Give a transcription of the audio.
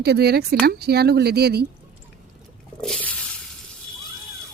এটা ধুয়ে রাখছিলাম, সেই আলুগুলো দিয়ে দিই।